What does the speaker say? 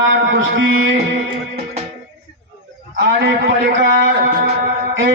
कुस्ती आणि पलीकड.